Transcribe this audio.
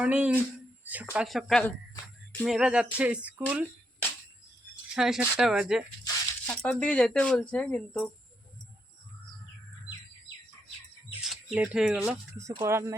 Morning, সকাল সকাল মেয়েরা যাচ্ছে স্কুল। 7:30 বাজে, 7টার দিকে যেতে বলছে, কিন্তু লেট হয়ে গেল, কিছু করার নাই।